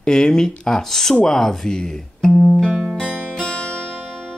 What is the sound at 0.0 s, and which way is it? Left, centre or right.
Speech, centre.